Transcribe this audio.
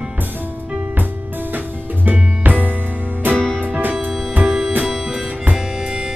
(no speech)